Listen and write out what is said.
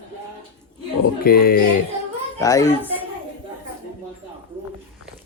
Okay guys.